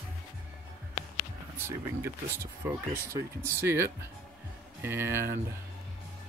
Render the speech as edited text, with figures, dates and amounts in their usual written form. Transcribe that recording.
Let's see if we can get this to focus so you can see it. And